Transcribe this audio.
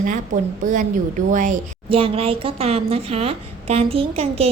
ระปนเปื้อนอยู่ด้วย อย่างไรก็ตามนะคะ การทิ้งกางเก